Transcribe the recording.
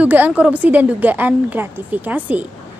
Dugaan korupsi dan dugaan gratifikasi.